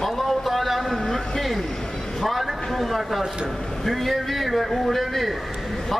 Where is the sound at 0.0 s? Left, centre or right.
Centre.